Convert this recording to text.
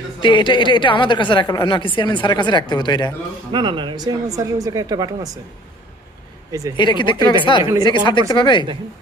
তো এটা এটা এটা আমাদের কাছে রাখা নাকি চেয়ারম্যান স্যারের কাছে রাখতে হতো এটা? না না না, চেয়ারম্যান স্যারের ওই জায়গায় একটা বাটন আছে, এই যে। এটা কি দেখতে পাবে স্যার? এটা কি স্যার দেখতে পাবে? দেখেন।